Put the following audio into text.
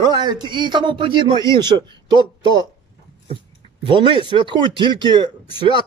Грають і тому подібне інше. Тобто вони святкують тільки свято.